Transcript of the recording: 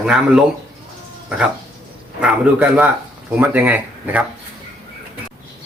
น้ำมันล้ม นะครับ มาดูกันว่าผมมัดยังไงนะครับ